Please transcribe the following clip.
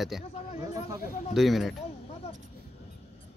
त्यहाँ 2 मिनट।